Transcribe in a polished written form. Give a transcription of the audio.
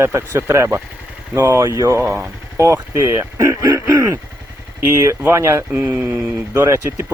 Так все треба. Ну йо, ох ти. І Ваня, до речі, ти.